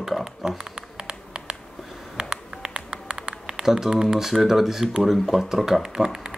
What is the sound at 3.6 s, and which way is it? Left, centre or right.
Speech, centre.